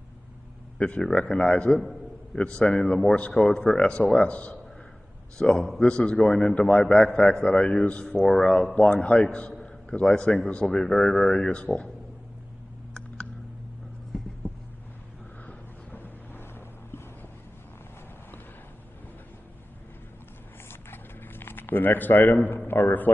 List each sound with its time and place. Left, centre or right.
0.7 s a man's voice: centre
15.4 s vehicle: left
20.9 s a sound: left